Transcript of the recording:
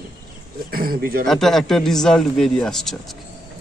একটা রেজাল্ট বেরিয়ে আসছে আজকে।